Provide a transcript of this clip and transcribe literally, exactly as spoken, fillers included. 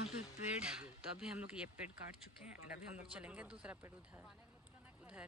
पे पेड़, तो अभी हम लोग ये पेड़ काट चुके हैं एंड अभी हम लोग चलेंगे दूसरा पेड़ उधर उधर।